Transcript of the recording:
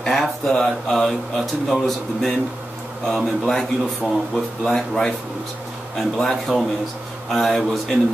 After I took notice of the men in black uniform with black rifles and black helmets, I was in the